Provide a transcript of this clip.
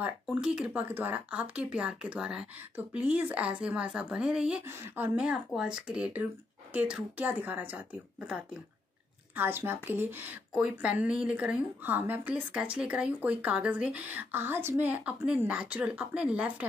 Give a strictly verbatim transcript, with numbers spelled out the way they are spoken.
और उनकी कृपा के द्वारा, आपके प्यार के द्वारा है। तो प्लीज़ ऐसे हमारे साथ बने रहिए। और मैं आपको आज क्रिएटर के थ्रू क्या दिखाना चाहती हूँ, बताती हूँ। आज मैं आपके लिए कोई पेन नहीं लेकर आई हूँ, हाँ मैं आपके लिए स्केच लेकर आई हूँ, कोई कागज़ नहीं। आज मैं अपने नेचुरल, अपने लेफ्ट।